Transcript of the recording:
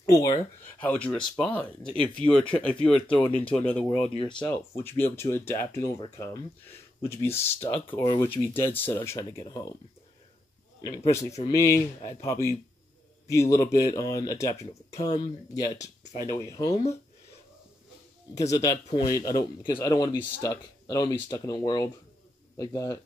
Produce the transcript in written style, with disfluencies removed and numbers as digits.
Or how would you respond if you were thrown into another world yourself? Would you be able to adapt and overcome? Would you be stuck, or would you be dead set on trying to get home? I mean, personally, for me, I'd probably be a little bit on adapt and overcome, yet find a way home. Because at that point, I don't want to be stuck. I don't want to be stuck in a world like that.